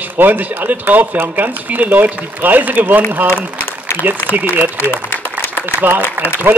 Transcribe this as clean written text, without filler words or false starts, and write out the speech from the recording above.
Freuen sich alle drauf. Wir haben ganz viele Leute, die Preise gewonnen haben, die jetzt hier geehrt werden. Es war ein tolles